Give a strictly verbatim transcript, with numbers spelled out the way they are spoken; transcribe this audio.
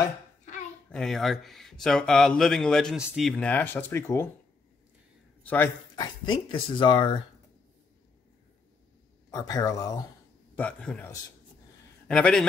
Hi. There you are. So, uh, living legend Steve Nash. That's pretty cool. So I, I think this is our, our parallel, but who knows? And if I didn't